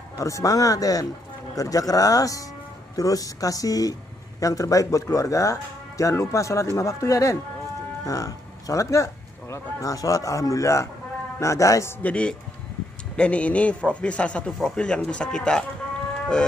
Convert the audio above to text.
Harus semangat, Den. Kerja keras, terus kasih yang terbaik buat keluarga. Jangan lupa sholat 5 waktu ya, Den. Nah, sholat nggak? Sholat. Nah, sholat alhamdulillah. Nah guys, jadi Denny ini profil, salah satu profil yang bisa kita